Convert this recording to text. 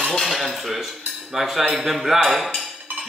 Nog een Amstel is. Maar ik zei, ik ben blij.